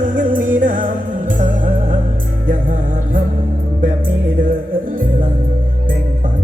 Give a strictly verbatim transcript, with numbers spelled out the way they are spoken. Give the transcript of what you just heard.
ยังมีน้ำตา อย่าหาทำแบบนี้เด้อ ลังแบ่งปัน